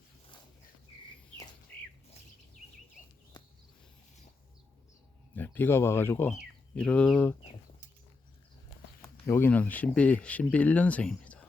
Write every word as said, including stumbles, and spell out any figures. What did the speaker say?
네, 비가 와가지고 이렇게 여기는 신비, 신비 일 년생입니다.